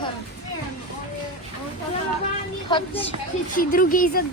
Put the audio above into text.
Chodź. Trzeciej, drugiej za.